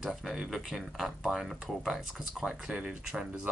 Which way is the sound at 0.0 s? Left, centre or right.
Centre.